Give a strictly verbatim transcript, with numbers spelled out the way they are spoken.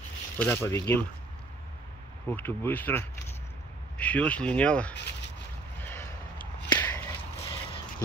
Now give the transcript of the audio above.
Куда побегим? Ух ты, быстро. Все слиняло.